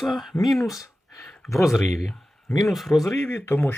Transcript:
Мінус в розриві. Мінус в розриві, тому